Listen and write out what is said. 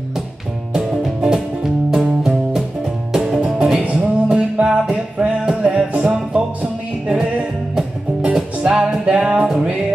It's rumored, my dear friend, that some folks will meet their end sliding down the rail.